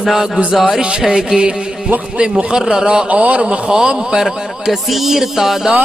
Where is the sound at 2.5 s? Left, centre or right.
Centre.